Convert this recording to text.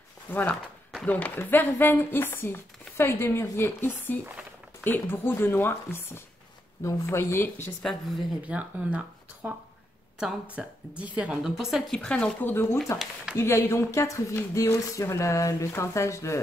Voilà. Donc, verveine ici, feuille de mûrier ici et brou de noix ici. Donc, vous voyez, j'espère que vous verrez bien, on a trois teintes différentes. Donc, pour celles qui prennent en cours de route, il y a eu donc 4 vidéos sur le teintage.